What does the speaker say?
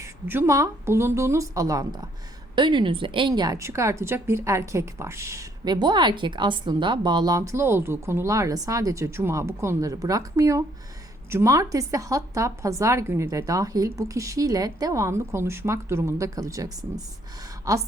Cuma bulunduğunuz alanda önünüze engel çıkartacak bir erkek var. Ve bu erkek aslında bağlantılı olduğu konularla sadece cuma bu konuları bırakmıyor. Cumartesi hatta pazar günü de dahil bu kişiyle devamlı konuşmak durumunda kalacaksınız.